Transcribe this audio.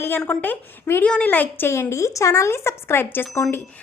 అనుకుంటే వీడియోని లైక్ చేయండి, ఛానల్ని సబ్స్క్రైబ్ చేసుకోండి.